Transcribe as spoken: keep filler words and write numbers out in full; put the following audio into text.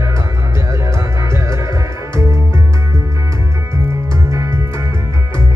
Undead, undead.